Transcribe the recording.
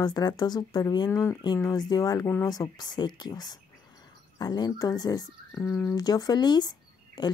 Nos trató súper bien y nos dio algunos obsequios, ¿vale? Entonces, yo feliz, el